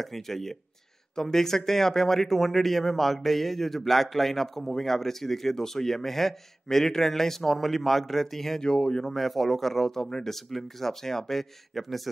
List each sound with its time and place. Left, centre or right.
0.0 s speech: centre
9.0 s speech: centre